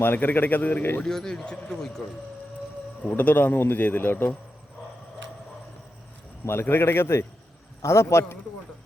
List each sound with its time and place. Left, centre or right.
0.0 s speech: left
1.0 s speech: centre
3.1 s speech: left
6.4 s a man's voice: left
7.8 s a man's voice: left